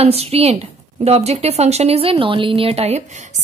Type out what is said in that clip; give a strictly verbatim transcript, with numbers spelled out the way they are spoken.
Constraint. The objective function is a nonlinear type.